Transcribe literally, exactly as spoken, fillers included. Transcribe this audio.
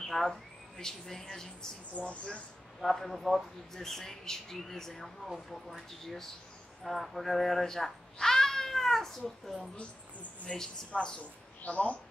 Mês que vem a gente se encontra lá pelo volta do dezesseis de dezembro, ou um pouco antes disso, ah, com a galera já ah, surtando o mês que se passou, tá bom?